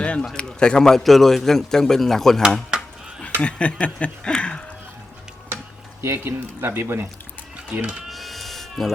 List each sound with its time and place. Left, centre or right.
0.0 s a sound: centre
0.3 s a man's voice: centre
2.7 s a sound: centre
3.4 s speech: centre
6.0 s speech: right
8.1 s sheep: centre